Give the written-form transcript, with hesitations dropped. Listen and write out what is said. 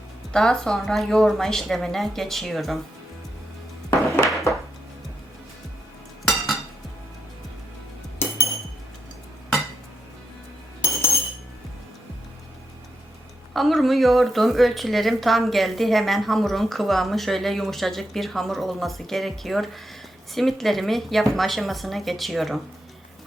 Daha sonra yoğurma işlemine geçiyorum. Hamurumu yoğurdum. Ölçülerim tam geldi. Hemen hamurun kıvamı şöyle yumuşacık bir hamur olması gerekiyor. Simitlerimi yapma aşamasına geçiyorum.